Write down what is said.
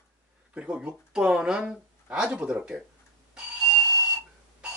그리고 6번은 아주 부드럽게.